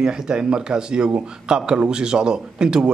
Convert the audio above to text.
Xitaa in markaas iyagu qaabka lagu sii socdo intuba.